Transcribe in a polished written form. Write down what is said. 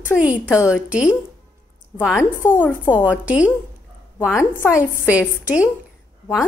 3 13, 1 4 14, 1 5 15, 1.